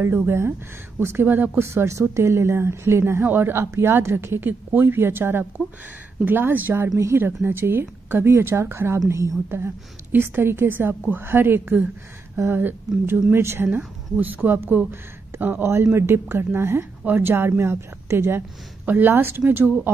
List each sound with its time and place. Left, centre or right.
0.3 s speech: right
1.7 s speech: right
9.0 s a woman's voice: right
10.1 s speech: right
13.7 s speech: right